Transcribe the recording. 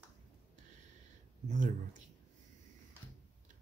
Another rookie.